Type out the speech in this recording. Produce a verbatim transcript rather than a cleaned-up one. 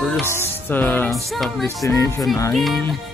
First uh, stop destination ay.